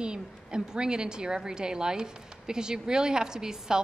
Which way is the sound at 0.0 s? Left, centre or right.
Centre.